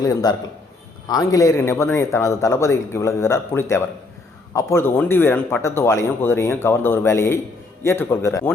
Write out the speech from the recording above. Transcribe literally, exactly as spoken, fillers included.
இருந்தார்கள். ஆங்கிலேயரின் நிபந்தனையை தனது தளபதிகளுக்கு விளக்குகிறார் புலித்தேவர். அப்பொழுது ஒண்டி வீரன் பட்டத்து வாளையும் குதிரையும் கவர்ந்த ஒரு வேலையை ஏற்றுக்கொள்கிறார்.